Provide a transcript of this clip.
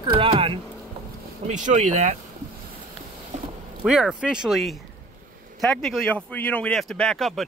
On. Let me show you that. We are officially, technically, you know, we'd have to back up, but